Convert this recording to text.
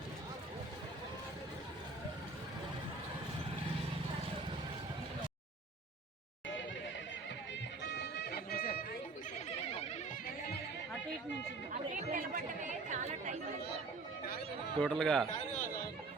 టోటల్గా.